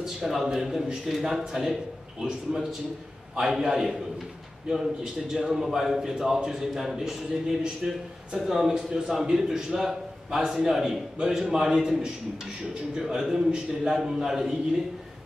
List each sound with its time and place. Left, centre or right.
0.0 s a man's voice: centre
12.9 s a man's voice: centre